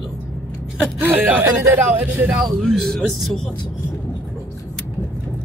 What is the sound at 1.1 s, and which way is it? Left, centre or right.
Speech, right.